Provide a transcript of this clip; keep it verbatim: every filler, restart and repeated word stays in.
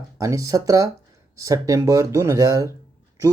आणि सतरा सप्टेंबर दोन हजार.